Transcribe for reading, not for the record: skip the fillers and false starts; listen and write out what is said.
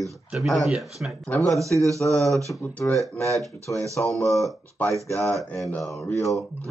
WWF SmackDown. I'm about to see this triple threat match between Soma, Spice God, and Rio.